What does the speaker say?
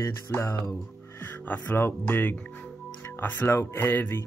Flow. I float big. I float heavy.